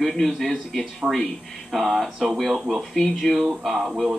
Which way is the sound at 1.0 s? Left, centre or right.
Centre.